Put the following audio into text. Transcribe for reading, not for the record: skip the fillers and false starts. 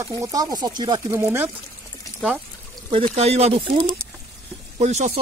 Como tá, vou só tirar aqui no momento, tá? Pra ele cair lá no fundo. Vou deixar só.